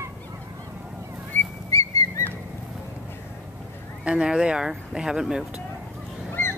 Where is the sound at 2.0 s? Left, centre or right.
Left.